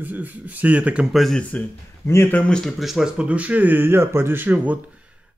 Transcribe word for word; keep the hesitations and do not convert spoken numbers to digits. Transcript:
всей этой композиции. Мне эта мысль пришлась по душе, и я порешил вот.